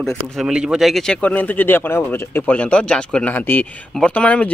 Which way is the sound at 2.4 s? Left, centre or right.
Left.